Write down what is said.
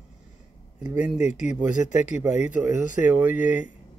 Él vende equipo, ese está equipadito, eso se oye.